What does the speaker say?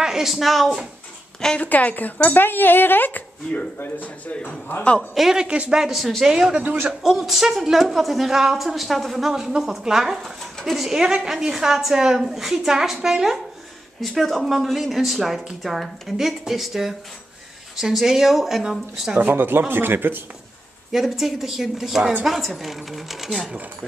Waar is nou... Even kijken. Waar ben je, Erik? Hier, bij de Senseo. Oh, Erik is bij de Senseo. Dat doen ze ontzettend leuk altijd in Raalte. Dan staat er van alles en nog wat klaar. Dit is Erik en die gaat gitaar spelen. Die speelt ook mandoline en slidegitaar. En dit is de Senseo. En dan staat Waarvan het lampje knippert. Ja, dat betekent dat je er water bij moet doen. Ja.